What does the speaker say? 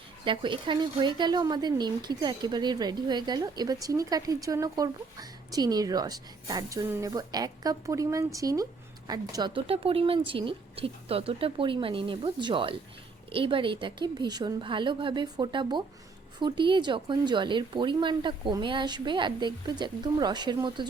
দেখো এখানে হয়ে গেল আমাদের নিমকি তো একেবারে রেডি হয়ে গেল। এবার চিনি কাঠির জন্য করব চিনির রস। তার জন্য নেব 1 কাপ পরিমাণ চিনি, আর যতটা পরিমাণ চিনি ঠিক ততটা পরিমাণই নেব জল। এবার এটাকে ভীষণ ভালোভাবে ফোটাবো। ফুটিয়ে যখন জলের পরিমাণটা কমে আসবে আর দেখবে যে একদম রসের মতো।